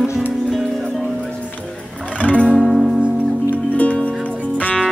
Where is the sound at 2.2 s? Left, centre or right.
Left.